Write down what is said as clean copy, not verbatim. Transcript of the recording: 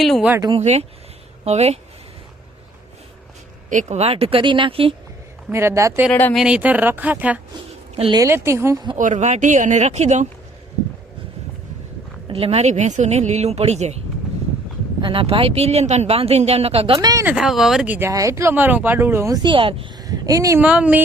લીલું વાઢવું છે. હવે એક વાઢ કરી નાખી. मेरा દાંતેરડા मैंने इधर रखा था, ले लेती हूँ और વાઢી અને રાખી દઉં, એટલે મારી ભેંસુને લીલું પડી જાય. અને આ ભાઈ પી લે ને તો બાંધીને જાવ, નકા ગમે એને ધાવવા વર્ગી જાય. એટલો મારો પાડુડો હોશિયાર. એની મમ્મી.